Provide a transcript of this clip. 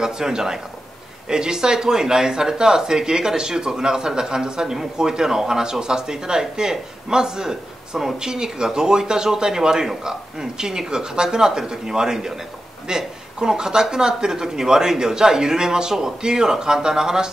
が強いんじゃないかと。実際当院に来院された整形外科で手術を促された患者さんにもこういったようなお話をさせていただいて、まずその筋肉がどういった状態に悪いのか、筋肉が硬くなってる時に悪いんだよねと。で、この硬くなってる時に悪いんだよ、じゃあ緩めましょうっていうような簡単な話。